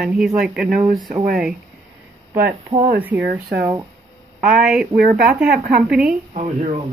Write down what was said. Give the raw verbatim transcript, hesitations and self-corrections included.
And he's like a nose away. But Paul is here, so I we're about to have company. I was here all